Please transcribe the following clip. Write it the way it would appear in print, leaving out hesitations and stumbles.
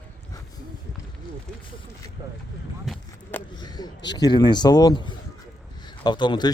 Шкіряний салон. Автоматичний.